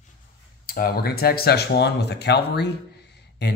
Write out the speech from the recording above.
We're going to tag Szechuan with a cavalry and